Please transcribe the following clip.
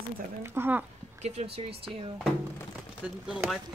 Season 7. Uh-huh. Gift of Series 2. The little life.